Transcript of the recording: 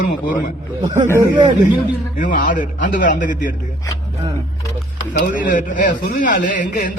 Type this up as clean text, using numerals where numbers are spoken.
பொறுமை பொறுமை. இன்னும் ஆடு அந்த கத்தி எடுத்துக்க. சவுதியில சொல்லுங்க ஆளு எங்க எந்த.